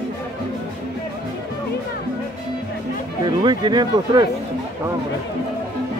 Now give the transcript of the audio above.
Querubín 503. Hombre.